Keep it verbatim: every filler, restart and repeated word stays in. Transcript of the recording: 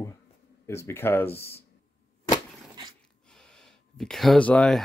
Is because because I